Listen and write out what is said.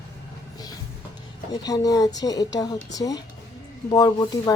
এখানে আছে, এটা হচ্ছে বরবটি।